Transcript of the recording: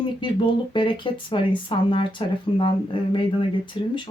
Bir bolluk bereket var insanlar tarafından meydana getirilmiş.